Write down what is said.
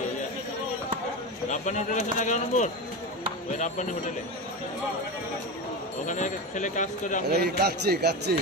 Rabbani hotel আছে না 11 নম্বর? ওই রাব্বানি হোটেলে ওখানে এক ছেলে কাজ করে। কাচ্চি কাচ্চি।